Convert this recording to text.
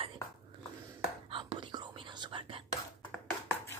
Ha un po' di grumi, non so perché.